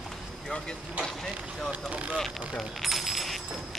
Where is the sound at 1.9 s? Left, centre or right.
Right.